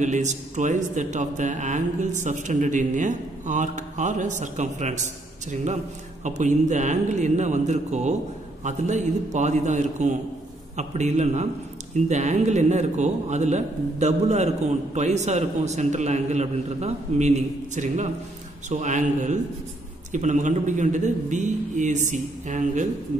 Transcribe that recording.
Is twice that of the angle subtended in a arc or a circumference. சரிங்களா? அப்போ இந்த angle என்ன வந்திருக்கோ அதில் இது பாதி தான் இருக்கும். அப்படி இல்லைன்னா இந்த ஆங்கிள் என்ன இருக்கோ அதில் டபுளாக இருக்கும், ட்வைஸாக இருக்கும் சென்ட்ரல் ஆங்கிள் அப்படின்றது தான் மீனிங். சரிங்களா? ஸோ ஆங்கிள் இப்போ நம்ம கண்டுபிடிக்க வேண்டியது BAC, angle.